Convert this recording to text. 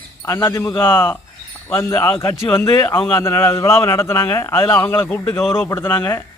அதிமுக வந்து கட்சி வந்து அவங்க அந்த விழாவை நடத்தினாங்க. அதில் அவங்கள கூப்பிட்டு கௌரவப்படுத்தினாங்க.